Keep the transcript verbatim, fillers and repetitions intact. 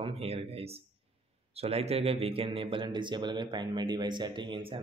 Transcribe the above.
From here guys. So like that guys, we can enable and disable guys Find My Device setting in